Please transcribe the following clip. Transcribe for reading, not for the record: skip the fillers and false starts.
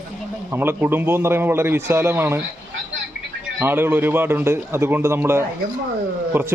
നമ്മളെ കുടുംബം എന്ന് പറയുമ്പോൾ വളരെ വിശാലമാണ്, ആളുകൾ ഒരുപാടുണ്ട്. അതുകൊണ്ട് നമ്മൾ കുറച്ച്.